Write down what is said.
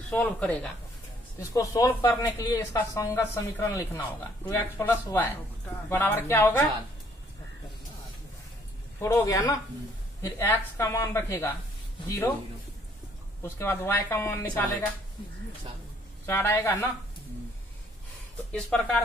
Solve करेगा। इसको solve करने के लिए इसका संगत समीकरण लिखना होगा। 2x plus Y बराबर क्या होगा, 4 हो गया ना। फिर x का मान रखेगा 0, उसके बाद y का मान निकालेगा 4 आएगा ना। तो इस प्रकार।